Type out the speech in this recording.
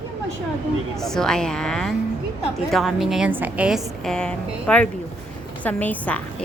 So, ayan. Dito kami ngayon sa SM Fairview, sa Mesa.